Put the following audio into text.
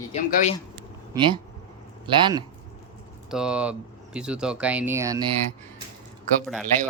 કેમ કાવ્યા? હે લા ને તો બીજું તો કાંઈ નહીં, અને કપડાં લાવ્યા.